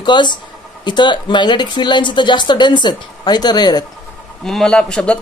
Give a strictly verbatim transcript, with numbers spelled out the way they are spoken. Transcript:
Because इथं magnetic field lines इथं जास्त डेन्स आहेत आणि इथं रेअर आहेत. मग मला शब्दात.